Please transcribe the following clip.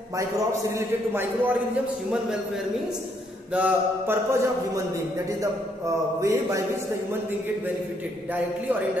Microbes related to microorganisms. Human welfare means the purpose of human being, that is the way by which the human being get benefited directly or indirectly.